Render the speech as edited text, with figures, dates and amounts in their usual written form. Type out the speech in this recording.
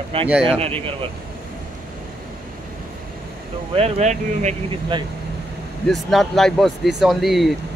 Bank Rigger work. So where do you making this live? This not live, boss. This only.